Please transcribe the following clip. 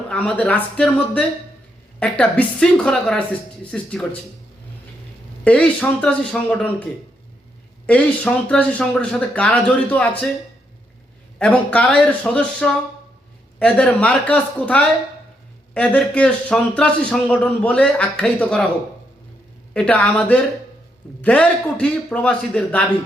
আমাদের রাষ্ট্রের মধ্যে একটা বিশৃঙ্খলা করার সৃষ্টি করছে। এই সন্ত্রাসী সংগঠনকে, এই সন্ত্রাসী সংগঠনের সাথে কারা জড়িত আছে এবং কারা এর সদস্য, এদের মার্কাজ কোথায়, এদেরকে সন্ত্রাসী সংগঠন বলে আখ্যায়িত করা হোক, এটা আমাদের 1.5 কোটি প্রবাসীদের দাবি।